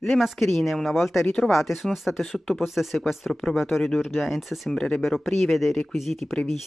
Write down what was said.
Le mascherine, una volta ritrovate, sono state sottoposte a sequestro probatorio d'urgenza, sembrerebbero prive dei requisiti previsti.